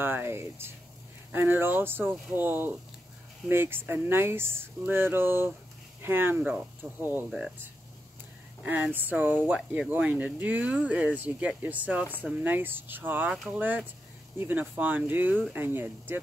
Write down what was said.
And it also makes a nice little handle to hold it. And so what you're going to do is you get yourself some nice chocolate, even a fondue, and you dip